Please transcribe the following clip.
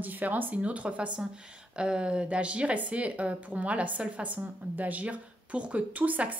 Différent, c'est une autre façon d'agir et c'est pour moi la seule façon d'agir pour que tout s'accélère.